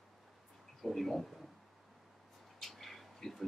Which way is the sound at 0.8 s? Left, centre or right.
Centre.